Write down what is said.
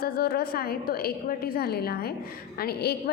जो रस आहे तो एक वाटी झालेला आहे आणि एक